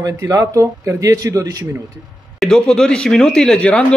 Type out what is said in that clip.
Ventilato per 10-12 minuti. E dopo 12 minuti le girandole.